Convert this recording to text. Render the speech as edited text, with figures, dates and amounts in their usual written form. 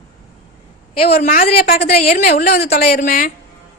ஏ ஒரு மாதிரியா பக்கத்துல எருமை உள்ள வந்து தொலை எருமை.